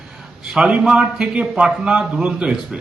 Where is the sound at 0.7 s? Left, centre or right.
Centre.